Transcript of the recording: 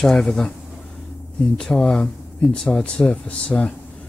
Over the entire inside surface. So.